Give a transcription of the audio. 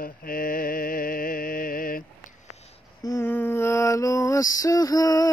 है। आलो।